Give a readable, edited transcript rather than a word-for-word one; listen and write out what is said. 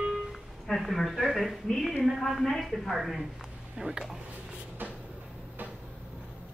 Customer service needed in the cosmetic department. There we go.